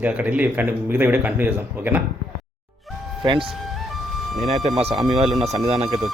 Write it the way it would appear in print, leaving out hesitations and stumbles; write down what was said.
ఇంకా అక్కడ వెళ్ళి మిగతా వీడియో కంటిన్యూ చేద్దాం, ఓకేనా ఫ్రెండ్స్? నేనైతే మా స్వామి వాళ్ళు ఉన్న సన్నిధానానికి అయితే.